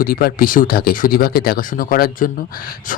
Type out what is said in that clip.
সুদীপার PCO থাকে। সুদীপাকে দেখাশোনা করার জন্য।